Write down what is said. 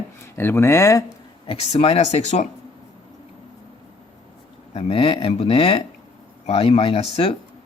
L분의 x-x1, 그다음에 n분의 y-